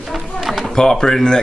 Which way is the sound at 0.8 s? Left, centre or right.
Centre.